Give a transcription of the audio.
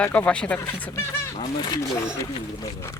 Tak, o właśnie, tak usiądź sobie. Mama.